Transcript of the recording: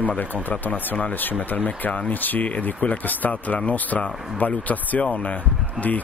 Del contratto nazionale sui metalmeccanici e di quella che è stata la nostra valutazione di